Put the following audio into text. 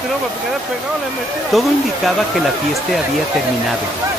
Todo indicaba que la fiesta había terminado.